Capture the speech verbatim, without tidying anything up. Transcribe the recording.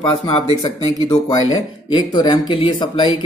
पास में आप देख सकते हैं कि दो कॉइल है, एक तो रैम के लिए सप्लाई।